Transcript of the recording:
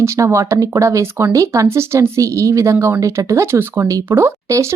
వాటర్ని కూడా వేసుకోండి. కన్సిస్టెన్సీ ఈ విధంగా ఉండేటట్టుగా చూసుకోండి. ఇప్పుడు టేస్ట్